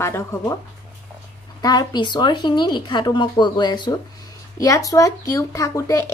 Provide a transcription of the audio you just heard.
উৎপাদক হ'ব। তাৰ পিছৰখিনি লিখাটো মই কৈ গৈ আছোঁ। ইয়াত চোৱা, কিউব থাকোঁতে।